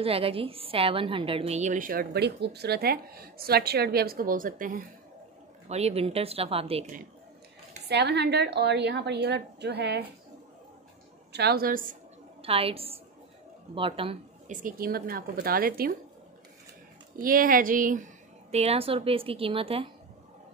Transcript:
जाएगा जी 700 में। ये वाली शर्ट बड़ी खूबसूरत है, स्वेट शर्ट भी आप इसको बोल सकते हैं और ये विंटर स्टफ़ आप देख रहे हैं 700। और यहाँ पर ये वाला जो है trousers, tights, bottom, इसकी कीमत मैं आपको बता देती हूँ। ये है जी 1300 रुपये इसकी कीमत है।